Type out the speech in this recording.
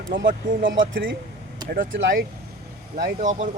Number 2, number 3। এটা হচ্ছে light, light off on.